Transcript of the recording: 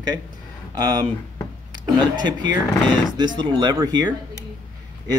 Okay. Another tip here is this little lever here is